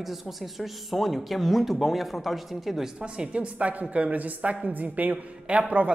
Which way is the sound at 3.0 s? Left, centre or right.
Centre.